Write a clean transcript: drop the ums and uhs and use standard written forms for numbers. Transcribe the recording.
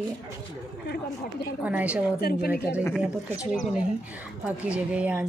अनायशा बहुत इंजॉय कर रही थी यहाँ पर, कछुए को नहीं बाकी जगह यहाँ।